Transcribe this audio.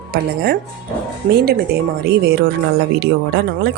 பண்ணுங்கள். மீண்டும் இதே மாதிரி வேறொரு நல்ல வீடியோவோட நாளைக்கு.